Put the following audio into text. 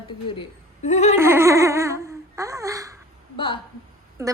കീറി. ബാ. ഇത്.